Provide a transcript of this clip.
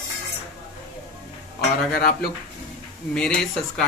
और अगर आप लोग मेरे सब्सक्राइब।